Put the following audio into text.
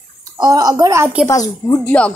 और अगर आपके पास वुड लॉग।